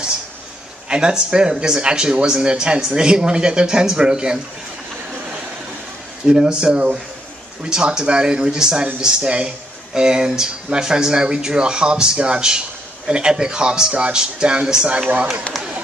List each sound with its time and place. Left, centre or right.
0.8 s speech: centre
6.2 s speech: centre